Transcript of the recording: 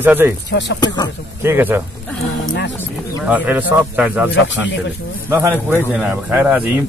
चाहिँ के के छ? यसले सब चाहिन्छ, आज सब खान्छ। नखाने कुरै छैन, अब खाएर आज हिम।